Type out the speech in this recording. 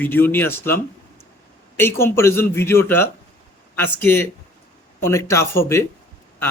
Video নিয়ে আসলাম। এই comparison ভিডিওটা আজকে অনেক টাফ হবে।